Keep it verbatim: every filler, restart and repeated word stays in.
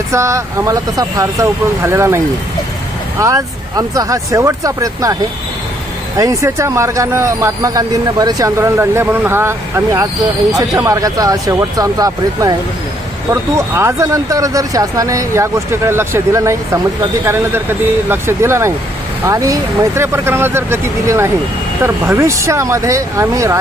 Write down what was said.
त्याचा आम्हाला तसा फारसा उपयोग झालेला नाही आहे. आज आमचा हा शेवटचा प्रयत्न आहे. अहिंसेच्या मार्गानं महात्मा गांधींनी बरेचसे आंदोलन लढले, म्हणून हा आम्ही आज अहिंसेच्या मार्गाचा हा शेवटचा आमचा हा प्रयत्न आहे. परंतु आजनंतर जर शासनाने या गोष्टीकडे लक्ष दिलं नाही, संबंधित अधिकाऱ्यांनी जर कधी लक्ष दिलं नाही आणि मैत्री प्रकरणाला जर गती दिली नाही, तर भविष्यामध्ये आम्ही.